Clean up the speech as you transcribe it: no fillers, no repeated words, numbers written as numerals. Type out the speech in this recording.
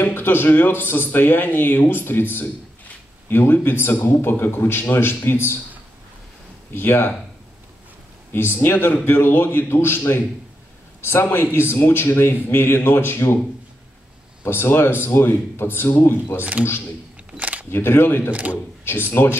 Тем, кто живет в состоянии устрицы и лыбится глупо, как ручной шпиц, я из недр берлоги душной, самой измученной в мире ночью, посылаю свой поцелуй воздушный, ядреный такой, чесночный.